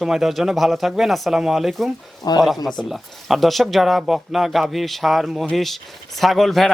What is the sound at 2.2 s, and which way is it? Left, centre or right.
Speech, left.